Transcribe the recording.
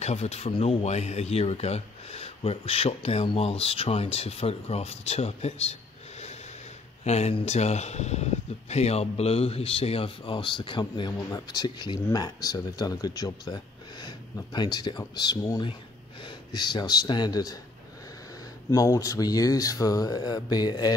Covered from Norway a year ago, where it was shot down whilst trying to photograph the Tirpitz. And the PR blue, you see, I've asked the company, I want that particularly matte, so they've done a good job there. And I painted it up this morning. This is our standard molds we use for be it air.